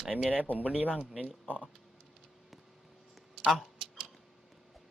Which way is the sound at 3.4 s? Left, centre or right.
Centre.